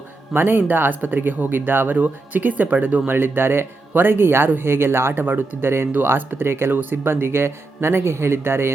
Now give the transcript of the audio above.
ಮನೆಯಿಂದ ಆಸ್ಪತ್ರೆಗೆ ಹೋಗಿದ್ದ ಅವರು ಚಿಕಿತ್ಸೆ ಪಡೆದು ಮರಳಿದ್ದಾರೆ. ಹೊರಗೆ ಯಾರು ಹೇಗೆಲ್ಲ ಆಟವಾಡುತ್ತಿದ್ದಾರೆ ಎಂದು ಆಸ್ಪತ್ರೆಯ ಕೆಲವು ಸಿಬ್ಬಂದಿಗೆ ನನಗೆ ಹೇಳಿದ್ದಾರೆ.